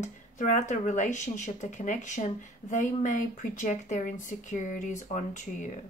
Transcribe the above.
Throughout the relationship, the connection, they may project their insecurities onto you.